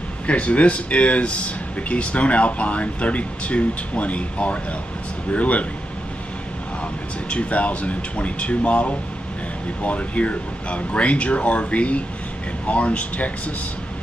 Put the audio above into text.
Okay, so this is the Keystone Alpine 3220 RL. It's the rear living. It's a 2022 model, and we bought it here at Grainger RV in Orange, Texas.